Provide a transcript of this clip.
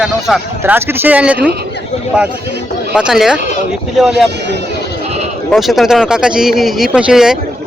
9 7. तर आज किती शेळी आणल्या तुम्ही? पाच. पाच आणले का? पिलेवाले आपली. पाहू शकता मित्रांनो, काकाची ही पण शेळी आहे.